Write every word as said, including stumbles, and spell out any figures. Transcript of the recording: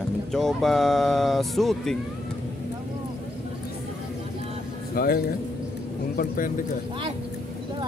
Mencoba shooting. Sayang ya, umpan pendek ya.